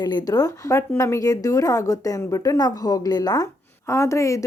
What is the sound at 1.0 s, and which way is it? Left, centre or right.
A woman's voice, left.